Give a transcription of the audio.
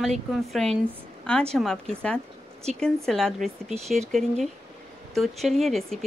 वालेकुम फ्रेंड्स, आज हम आपके साथ चिकन सलाद रेसिपी शेयर करेंगे। तो चलिए रेसिपी।